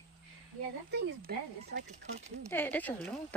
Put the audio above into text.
Yeah, that thing is bent. It's like a cartoon. Yeah, that's a long.